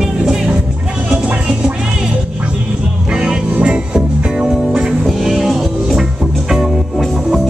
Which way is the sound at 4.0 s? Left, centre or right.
Centre.